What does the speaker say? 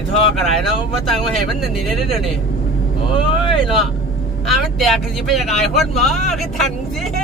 ท่อกระไดเนาะมาตั้งไว้ให้มันนั่นนี่ได้เดี๋ยวนี้โอ้ยเนาะ มันแตกคือสิไปอยากอายคนบ่คือถังสิ